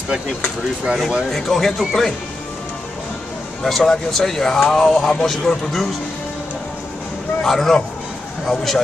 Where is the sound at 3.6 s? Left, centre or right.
Centre.